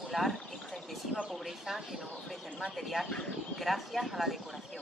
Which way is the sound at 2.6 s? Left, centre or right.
Centre.